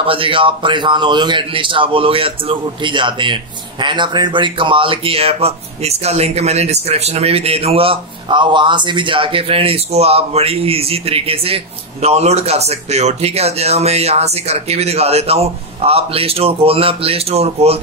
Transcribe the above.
बजेगा, आप परेशान हो जाओगे, एटलीस्ट आप बोलोगे यार चलो उठ ही जाते हैं, है ना फ्रेंड। बड़ी कमाल की ऐप, इसका लिंक मैंने डिस्क्रिप्शन में भी दे दूंगा, आप वहां से भी जाके फ्रेंड इसको आप बड़ी इजी तरीके से डाउनलोड कर सकते हो, ठीक है। जब मैं यहाँ से करके भी दिखा देता हूँ, आप प्ले स्टोर खोलना, प्ले स्टोर खोलते